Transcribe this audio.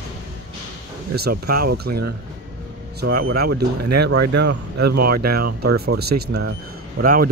It's a power cleaner. So what I would do, and that right there, that's marked down 34 to 69. What I would